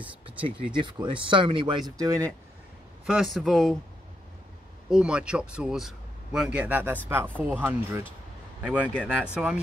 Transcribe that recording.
Particularly difficult. There's so many ways of doing it. First of all, all my chopsaws won't get that. That's about 400. They won't get that. So I'm